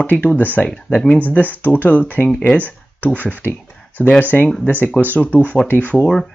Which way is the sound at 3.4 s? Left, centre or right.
Left.